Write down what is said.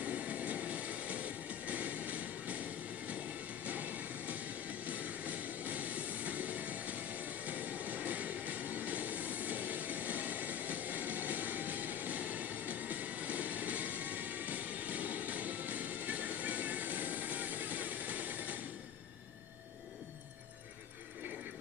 (no speech)